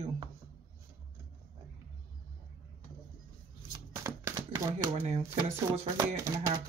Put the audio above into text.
It's going to heal right now. Ten of Swords right here and the High.